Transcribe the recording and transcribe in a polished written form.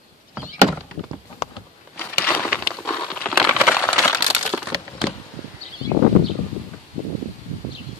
(no speech)